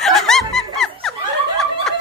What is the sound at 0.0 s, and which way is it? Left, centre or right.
Music, centre.